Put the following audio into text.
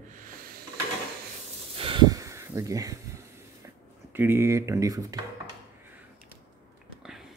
Okay, TDA 2050.